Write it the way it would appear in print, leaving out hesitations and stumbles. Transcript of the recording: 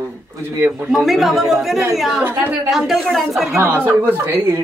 कुछ भी है, मम्मी पापा बोलते हैं ना कि हाँ, अंकल को डांस करके। हाँ, so it was very.